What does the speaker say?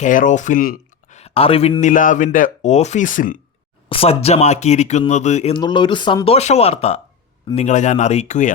Care ഓഫിൽ അറിവിൻ നിലാവിന്റെ ഓഫീസിൽ സജ്ജമാക്കിയിരിക്കുന്നത് എന്നുള്ള ഒരു സന്തോഷ വാർത്ത നിങ്ങളെ ഞാൻ അറിയിക്കുകയാണ്.